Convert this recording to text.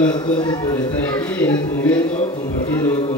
Las cosas por estar aquí en este momento compartiendo con